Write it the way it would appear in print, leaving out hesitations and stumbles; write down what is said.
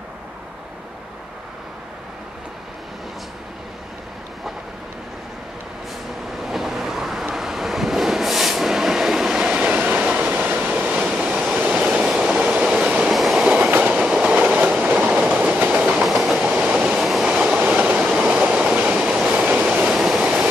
(no speech)